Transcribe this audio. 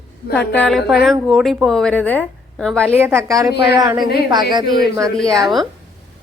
തക്കാളിപ്പഴം കൂടി പോവരുത്. വലിയ തക്കാളിപ്പഴം ആണെങ്കിൽ പകുതി മതിയാവും.